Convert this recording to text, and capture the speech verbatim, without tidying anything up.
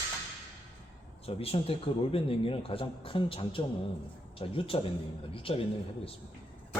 자, 미션테크 roll bending기는 가장 큰 장점은 자, U자 bending입니다. U자 bending을 해보겠습니다.